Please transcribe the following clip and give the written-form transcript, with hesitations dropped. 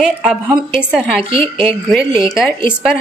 अब हम इस तरह की एक ग्रिल लेकर इस पर